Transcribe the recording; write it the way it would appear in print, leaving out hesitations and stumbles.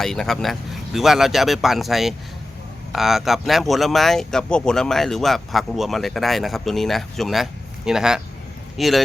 นะครับนะหรือว่าเราจะเอาไปปั่นใส่ กับน้ำผลไม้กับพวกผลไม้หรือว่าผักรวมอะไรก็ได้นะครับ ตัวนี้นะผู้ชมนะนี่นะฮะ นี่เลย